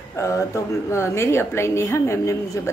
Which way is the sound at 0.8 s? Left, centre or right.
Left.